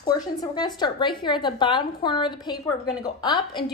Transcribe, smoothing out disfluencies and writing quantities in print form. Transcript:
Portion. So we're gonna start right here at the bottom corner of the paper. We're gonna go up and